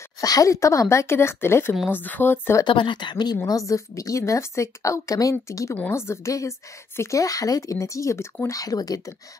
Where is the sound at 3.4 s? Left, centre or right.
Left.